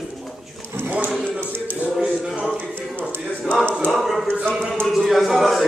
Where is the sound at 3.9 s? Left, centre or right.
Centre.